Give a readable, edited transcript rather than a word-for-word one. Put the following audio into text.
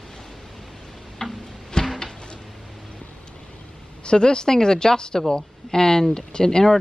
So this thing is adjustable, and in order